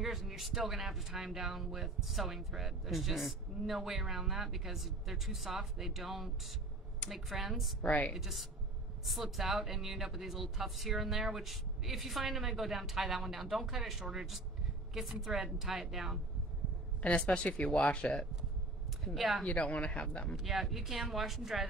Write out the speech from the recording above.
And you're still going to have to tie them down with sewing thread. There's just no way around that because they're too soft. They don't make friends. Right. It just slips out and you end up with these little tufts here and there, which if you find them and go down, tie that one down. Don't cut it shorter. Just get some thread and tie it down. And especially if you wash it. Yeah. You don't want to have them. Yeah, you can wash and dry.